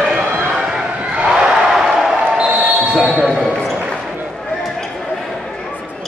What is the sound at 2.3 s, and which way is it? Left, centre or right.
Basketball bounce, right.